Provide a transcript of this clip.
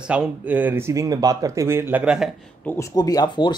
sound receiving में बात करते हुए लग रहा है, तो उसको भी आप 4